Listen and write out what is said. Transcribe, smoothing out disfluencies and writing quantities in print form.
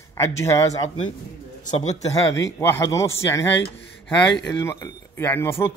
على الجهاز. عطني صبغتها هذه 1.5، يعني هاي يعني المفروض.